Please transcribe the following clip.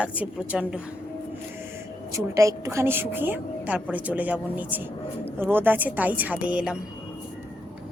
লাগছে প্রচণ্ড। চুলটা একটুখানি শুকিয়ে তারপরে চলে যাব নিচে। রোদ আছে তাই ছাদে এলাম।